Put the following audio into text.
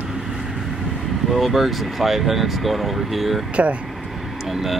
Lilleberg's and Clyde Hendricks going over here. Okay. And then.